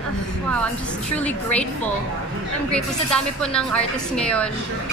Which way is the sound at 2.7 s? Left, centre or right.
Centre.